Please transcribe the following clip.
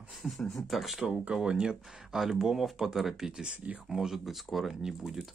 Так что у кого нет альбомов, поторопитесь, их, может быть, скоро не будет.